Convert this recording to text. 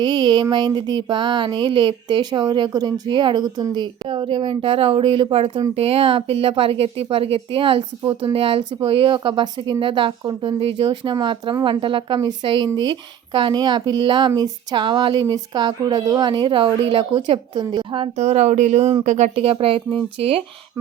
ఏమైంది దీప అని లేపితే శౌర్య గురించి అడుగుతుంది. శౌర్య వెంట రౌడీలు పడుతుంటే ఆ పిల్ల పరిగెత్తి పరిగెత్తి అలసిపోతుంది. అలసిపోయి ఒక బస్సు కింద దాక్కుంటుంది. జ్యోత్స్న మాత్రం వంటలక్క మిస్ అయింది, కానీ ఆ పిల్ల మిస్ చావాలి, మిస్ కాకూడదు అని రౌడీలకు చెప్తుంది. దాంతో రౌడీలు ఇంకా గట్టిగా ప్రయత్నించి.